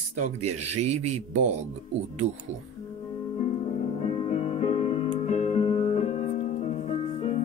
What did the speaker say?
Mjesto gdje živi Bog u duhu.